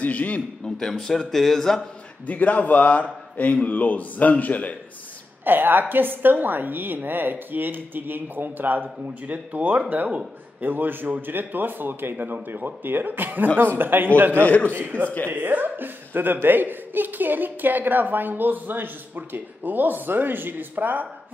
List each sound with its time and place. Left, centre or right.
0.0 s a man's voice: left
0.7 s speech: centre
2.2 s speech: left
5.4 s a woman's voice: right
14.4 s speech: left
14.7 s a woman's voice: right